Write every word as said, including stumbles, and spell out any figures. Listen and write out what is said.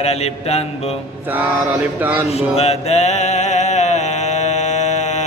আলিফ টানবো। চার আলিফ টানবো। শুহাদা।